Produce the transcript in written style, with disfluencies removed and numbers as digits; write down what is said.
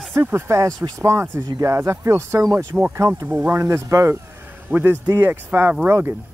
Super fast responses, you guys. I feel so much more comfortable running this boat with this DX5 Rugged.